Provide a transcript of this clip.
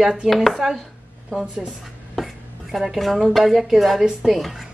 Ya tiene sal, entonces para que no nos vaya a quedar.